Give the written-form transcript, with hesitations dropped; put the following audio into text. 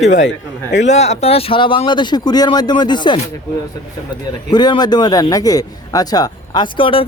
কি ভাই, এগুলো আপনারা সারা বাংলাদেশে কুরিয়ার মাধ্যমে দিচ্ছেন? কুরিয়ার সার্ভিস আমরা দিয়ে রাখি। কুরিয়ার মাধ্যমে দেন নাকি? আচ্ছা, আজকে অর্ডার।